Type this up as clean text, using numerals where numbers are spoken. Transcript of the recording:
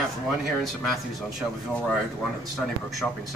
One here in St Matthews on Shelbyville Road, one at Stoneybrook Shopping